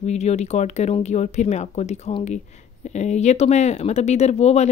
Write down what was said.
Video record करूँगी और फिर मैं आपको दिखाऊँगी। ये तो मैं मतलब इधर वो वाले।